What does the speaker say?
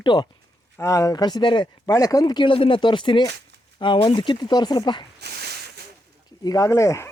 ಕಳಿಸಿದ್ದಾರೆ. ಬಾಳೆ ಕಂದು ಕೀಳೋದನ್ನು ತೋರಿಸ್ತೀನಿ. ಒಂದು ಕಿತ್ತು ತೋರಿಸ್ರಪ್ಪ. ಈಗಾಗಲೇ.